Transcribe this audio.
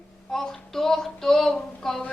А хто хто в рукавичках?